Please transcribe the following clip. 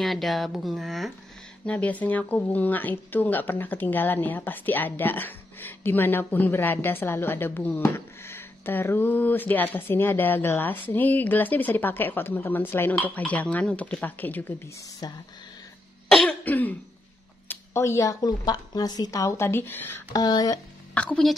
Ada bunga. Nah, biasanya aku bunga itu nggak pernah ketinggalan ya, pasti ada. Dimanapun berada selalu ada bunga. Terus di atas ini ada gelas. Ini gelasnya bisa dipakai kok teman-teman, selain untuk pajangan, untuk dipakai juga bisa. Oh iya, aku lupa ngasih tahu tadi, aku punya.